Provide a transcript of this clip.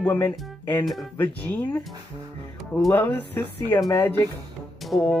Woman and Vagine loves to see a magic pole.